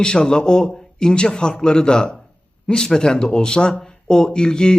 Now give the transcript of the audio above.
İnşallah o ince farkları da nispeten de olsa o ilgi.